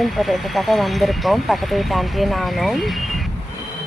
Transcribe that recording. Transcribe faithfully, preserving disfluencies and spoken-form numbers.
போடுறதுக்காக வந்திருக்கோம், பக்கத்து வீட்டு ஆண்டியும் நானும்.